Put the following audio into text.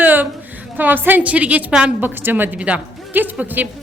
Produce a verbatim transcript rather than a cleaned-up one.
Tamam, sen içeri geç, ben bir bakacağım hadi bir daha. Geç bakayım.